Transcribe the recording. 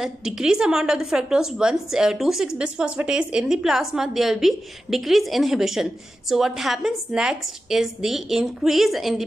Decreased amount of the fructose 2,6 bisphosphatase in the plasma, there will be decreased inhibition. So what happens next is the increase in the